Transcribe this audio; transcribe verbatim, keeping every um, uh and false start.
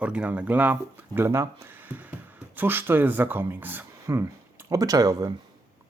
Oryginalne Glena. Glena. Cóż to jest za komiks? Hmm. Obyczajowy.